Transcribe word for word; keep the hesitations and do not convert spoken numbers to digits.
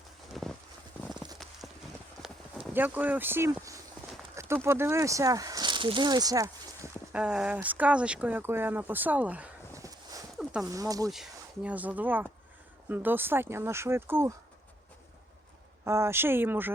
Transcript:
Дякую всім, хто подивився і дивиться е, сказочку, яку я написала. Ну, там, мабуть, дня за два. Достатньо на швидку. А ще її може.